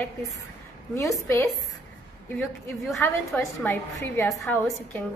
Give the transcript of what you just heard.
Like this new space. If you haven't watched my previous house, you can.